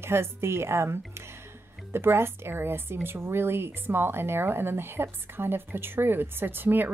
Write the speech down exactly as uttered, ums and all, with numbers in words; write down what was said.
Because the, um, the breast area seems really small and narrow, and then the hips kind of protrude. So to me, it